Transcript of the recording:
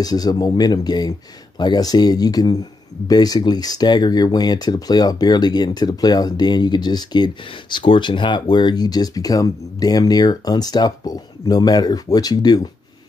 This is a momentum game. Like I said, you can basically stagger your way into the playoff, barely get into the playoffs, and then you could just get scorching hot where you just become damn near unstoppable, no matter what you do.